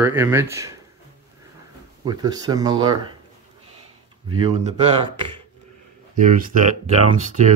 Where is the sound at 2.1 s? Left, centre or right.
Centre.